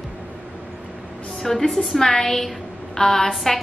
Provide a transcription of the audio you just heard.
So this is my second